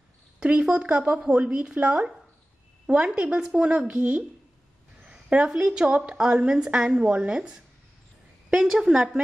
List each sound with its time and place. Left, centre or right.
0.4 s a woman's voice: right